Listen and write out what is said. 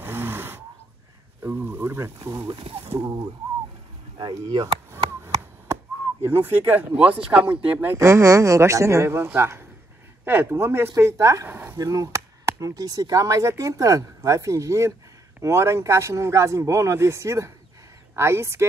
Ouro branco. Aí, ó. Ele não fica, não gosta de ficar muito tempo, né, Ricardo? Uhum, não gosta não. Levantar. É, tu vamos respeitar. Ele não quis ficar, mas é tentando. Vai fingindo. Uma hora encaixa num lugarzinho bom, numa descida. Aí esquece.